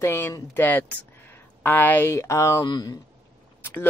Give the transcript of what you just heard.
That I